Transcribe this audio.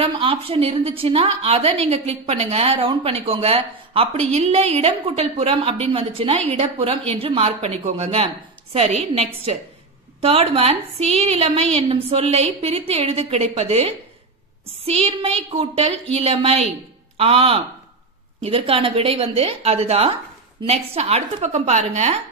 Option இருந்துச்சுன்னா அதை நீங்க கிளிக் பண்ணுங்க, ரவுண்ட் பண்ணிக்கோங்க. அப்படி இல்ல இடம் கூட்டல் புறம் அப்படின்னு வந்துச்சுன்னா இடப்புறம் என்று மார்க் பண்ணிக்கோங்க. சரி, next third one, சீரிழமை என்னும் சொல்லை பிரித்து எழுத கிடைப்பது சீர்மை கூட்டல் இளமை. இதற்கான விடை வந்து அதுதான். நெக்ஸ்ட் அடுத்த பக்கம் பாருங்க.